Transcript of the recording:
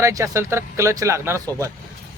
करायची असेल तर क्लच लागणार सोबत.